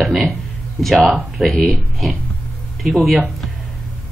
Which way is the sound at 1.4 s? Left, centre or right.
Centre.